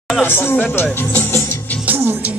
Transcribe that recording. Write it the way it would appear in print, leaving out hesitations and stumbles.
Ala, song set.